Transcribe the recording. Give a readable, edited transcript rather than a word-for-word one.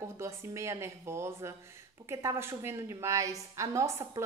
Acordou assim meia nervosa, porque tava chovendo demais. A nossa planta